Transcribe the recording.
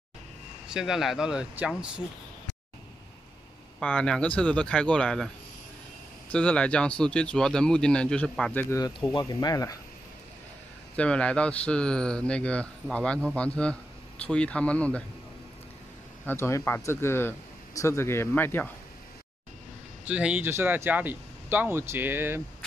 现在来到了江苏，把两个车子都开过来了。这次来江苏最主要的目的呢，就是把这个拖挂给卖了。这边来到是那个老顽童房车，初一他们弄的，然后准备把这个车子给卖掉。之前一直是在家里，端午节。